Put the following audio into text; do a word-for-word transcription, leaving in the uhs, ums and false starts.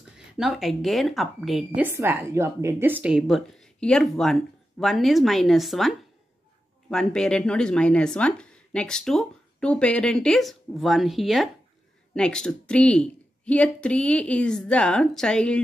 Now again update this value, update this table. Here one, one is minus one, one parent node is minus one. Next two, two parent is one here. Next three. Here three is the child.